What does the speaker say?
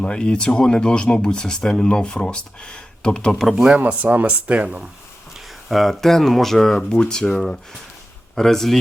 І цього не должно бути в системі No Frost. Тобто проблема саме з теном. Тен може бути.